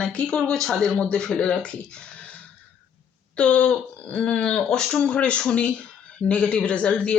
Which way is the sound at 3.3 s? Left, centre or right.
Centre.